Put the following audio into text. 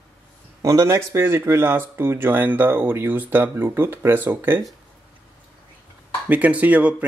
On the next page it will ask to join the or use the Bluetooth. Press OK. We can see our